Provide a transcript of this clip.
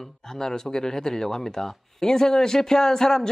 하나를 소개를 해드리려고 합니다. 인생을 실패한 사람.